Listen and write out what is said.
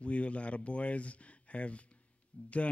We, a lot of boys, have done.